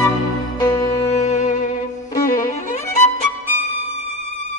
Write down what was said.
(no speech)